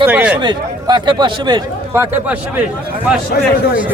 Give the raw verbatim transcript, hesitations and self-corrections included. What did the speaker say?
পাঁচশো বিশ, পাকে পাঁচশো বিশ, পাকে পাঁচশো বিশ, পাঁচশো বিশ।